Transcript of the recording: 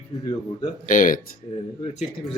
Yürüyor burada. Evet. Öyle çektiğimiz.